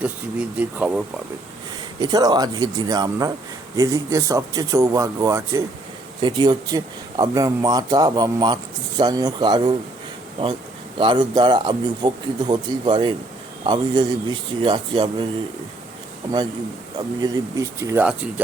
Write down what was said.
শ্রীবৃদ্ধির খবর পাবেন। এছাড়াও আজকের দিনে আপনার যেদিক দিয়ে সবচেয়ে সৌভাগ্য আছে সেটি হচ্ছে আপনার মাতা বা মাতৃস্থানীয় কারোর দ্বারা আপনি উপকৃত হতেই পারেন। আপনি যদি বৃশ্চিক রাশি, আপনি যদি বৃশ্চিক রাশি।